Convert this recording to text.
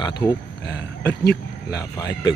Thuốc ít nhất là phải từ.